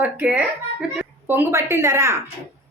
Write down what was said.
Okay, Pongu పట్టిందరా?